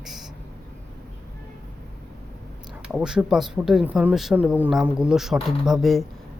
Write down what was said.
অবশ্যই পাসপোর্টের ইনফরমেশন এবং নামগুলো সঠিকভাবে।